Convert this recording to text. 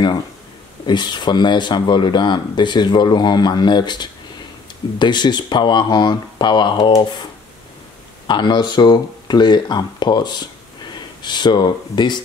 It's for next and volume down. This is volume on and next. This is power on, power off, and also play and pause. So this